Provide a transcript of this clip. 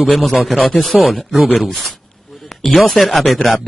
مذاکرات صلح روبروست. یاسر عبد.